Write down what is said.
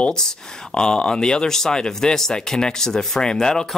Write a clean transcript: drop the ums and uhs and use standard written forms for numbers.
Bolts on the other side of this that connects to the frame. That'll come.